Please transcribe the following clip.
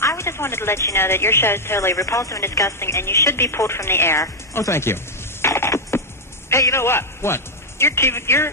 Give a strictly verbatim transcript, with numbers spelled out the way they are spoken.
I just wanted to let you know that your show is totally repulsive and disgusting, and you should be pulled from the air. Oh, thank you. Hey, you know what? What? Your T V, your